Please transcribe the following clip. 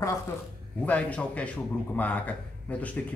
Prachtig hoe wij dus ook casual broeken maken met een stukje.